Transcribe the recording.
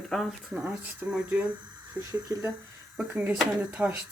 Altını açtım ocağın şu şekilde. Bakın geçen de taştı.